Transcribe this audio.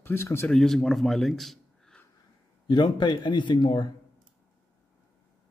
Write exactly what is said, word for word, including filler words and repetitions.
Please consider using one of my links. You don't pay anything more.